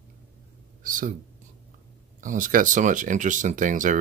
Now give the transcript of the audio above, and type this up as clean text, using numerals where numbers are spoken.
So, oh, it's got so much interesting things.